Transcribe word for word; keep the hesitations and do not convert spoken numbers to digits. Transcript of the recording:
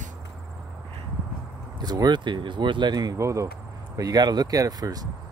It's worth it. It's worth letting it go though. But you gotta look at it first.